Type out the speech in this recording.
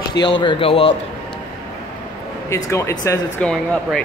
The elevator go up. It says it's going up right.